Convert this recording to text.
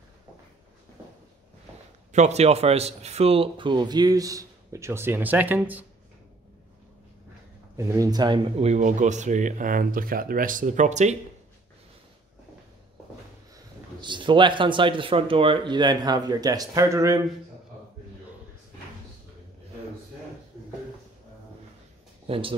Property offers full pool views, which you'll see in a second. In the meantime, we will go through and look at the rest of the property. So to the left-hand side of the front door, you then have your guest powder room. Then to the